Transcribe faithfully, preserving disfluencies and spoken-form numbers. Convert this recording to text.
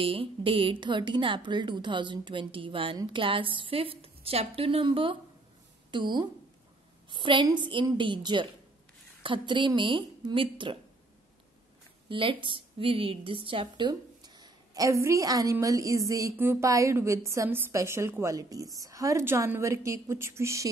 Date thirteen April two thousand twenty-one, class fifth, chapter number two, Friends in Danger, खतरे में मित्र। Let's we read this chapter. Every animal is equipped with some special qualities. हर जानवर के कुछ विशेष।